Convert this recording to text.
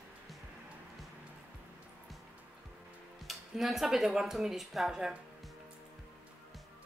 Non sapete quanto mi dispiace.